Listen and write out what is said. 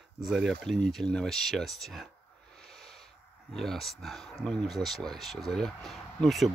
Заря пленительного счастья. Ясно. Но не взошла еще заря. Ну все.